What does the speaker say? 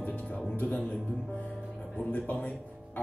Teďka Unter den Linden, pod lipami.